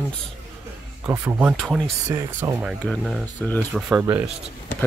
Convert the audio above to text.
Go for 126. Oh my goodness, it is refurbished.